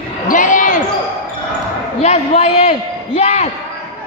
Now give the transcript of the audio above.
Get it! Yes, Brian! Yes!